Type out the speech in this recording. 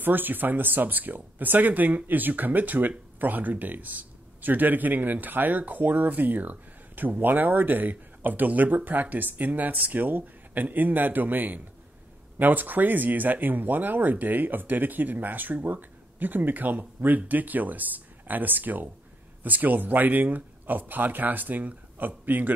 First, you find the subskill. The second thing is you commit to it for 100 days. So you're dedicating an entire quarter of the year to 1 hour a day of deliberate practice in that skill and in that domain. Now, what's crazy is that in 1 hour a day of dedicated mastery work, you can become ridiculous at a skill. The skill of writing, of podcasting, of being good